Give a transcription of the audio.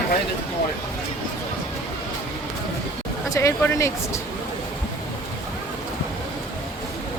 আচ্ছা, এরপরে নেক্সট।